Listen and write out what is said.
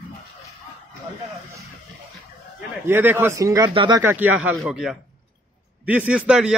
ये देखो सिंगर दादा का क्या हाल हो गया। This is the real.